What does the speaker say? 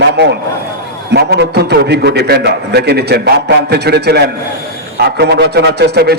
মামুন মামুন অত্যন্ত অভিজ্ঞ ডিফেন্ডার, দেখে নিচ্ছেন বাম প্রান্তে ছুড়েছিলেন, আক্রমণ রচনার চেষ্টা।